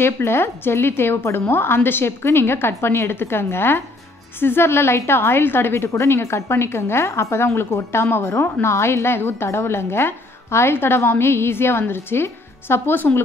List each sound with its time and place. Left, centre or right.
0.0 s a woman's voice: left